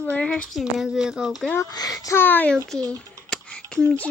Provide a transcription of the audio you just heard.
할 수 있는 그거고요. 자, 여기 김지.